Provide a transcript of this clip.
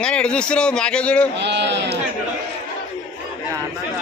ఎటు చూస్తున్నావు? మాకే చూడు.